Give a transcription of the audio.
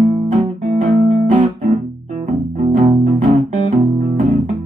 (no speech)